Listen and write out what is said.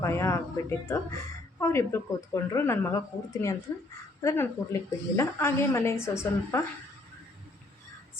ಭಯ ಆಗಿಬಿಟ್ಟಿತ್ತು. ಅವರಿಬ್ಬರು ಕೂತ್ಕೊಂಡ್ರು. ನನ್ನ ಮಗ ಕೂರ್ತೀನಿ ಅಂತ, ಆದರೆ ನಾನು ಕೂರ್ಲಿಕ್ಕೆ ಬಿಡಲಿಲ್ಲ. ಹಾಗೆ ಮನೆಗೆ ಸ್ವಲ್ಪ ಸ್ವಲ್ಪ.